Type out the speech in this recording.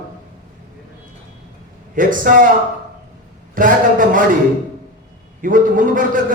Hexa track ಅಂತ ಮಾಡಿ ಇವತ್ತು ಮುಂದೆ ಬರ್ತಕ್ಕ.